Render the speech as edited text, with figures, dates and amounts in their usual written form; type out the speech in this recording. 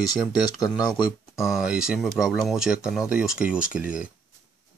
ECM test करना हो, कोई ECM में प्रॉब्लम हो चेक करना हो तो ये उसके यूज़ के लिए है।